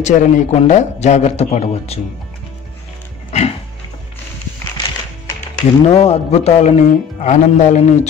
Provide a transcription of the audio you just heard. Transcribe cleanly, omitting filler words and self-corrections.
చేరనీయకుండా జాగ్రత్త పడవచ్చు. ఎన్నో అద్భుతాలని ఆనందాలని.